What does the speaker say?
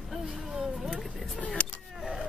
Look at this.